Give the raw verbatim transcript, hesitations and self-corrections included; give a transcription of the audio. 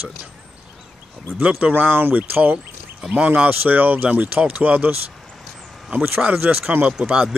We've looked around, we've talked among ourselves, and we talked to others, and we try to just come up with ideas.